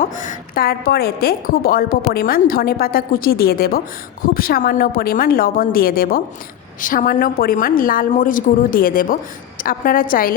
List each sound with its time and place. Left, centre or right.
0.0 s a woman's voice: left